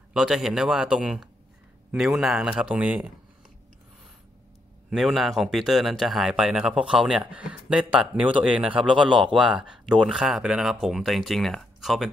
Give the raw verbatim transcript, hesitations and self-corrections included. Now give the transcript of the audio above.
เราจะเห็นได้ว่าตรง นิ้วนางนะครับ ตรงนี้ นิ้วนางของปีเตอร์นั้นจะหายไปนะครับ เพราะเขาเนี่ยได้ตัดนิ้วตัวเองนะครับ แล้วก็หลอกว่าโดนฆ่าไปแล้วนะครับผมแต่จริงๆเนี่ยเขาเป็น